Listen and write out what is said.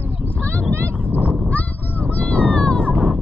Toughest.